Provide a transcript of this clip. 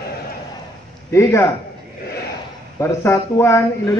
3. Persatuan Indonesia.